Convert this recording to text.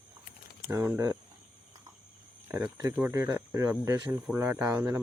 അതുകൊണ്ട് ഇലക്ട്രിക് വണ്ടിയുടെ ഒരു അപ്ഡേഷൻ ഫുള്ളായിട്ടാകുന്നിടം.